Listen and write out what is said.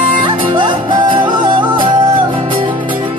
Oh, oh, oh, oh.